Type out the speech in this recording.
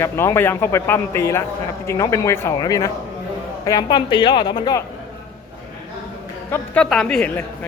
ครับน้องพยายามเข้าไปปั้มตีแล้วนะครับจริงๆน้องเป็นมวยเข่านะพี่นะ พยายามปั้มตีแล้วอะแต่มันก็ตามที่เห็นเลยนะ